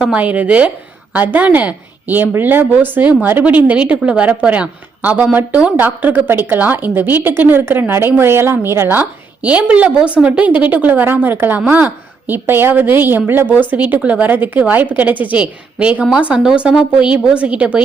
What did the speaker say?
ஆயிருது. அதானே என் பிள்ளை போஸு மறுபடி இந்த வீட்டுக்குள்ள வரப்போறான். அவ மட்டும் டாக்டருக்கு படிக்கலாம், இந்த வீட்டுக்குன்னு இருக்கிற நடைமுறையெல்லாம் மீறலாம். என் பிள்ளை போஸு மட்டும் இந்த வீட்டுக்குள்ள வராம இருக்கலாமா? இப்பயாவது என் பிள்ளை போஸ் வீட்டுக்குள்ள வர்றதுக்கு வாய்ப்பு கிடைச்சிச்சு. வேகமா சந்தோஷமா போய் போஸு கிட்ட போய்.